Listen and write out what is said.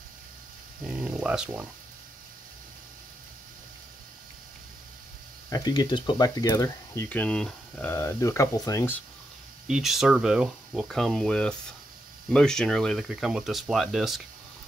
And the last one. After you get this put back together, you can do a couple things. Each servo will come with, most generally they could come with this flat disc.